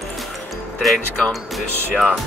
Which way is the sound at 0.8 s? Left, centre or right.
Centre.